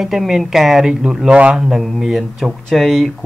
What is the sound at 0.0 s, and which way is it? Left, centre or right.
Speech, centre.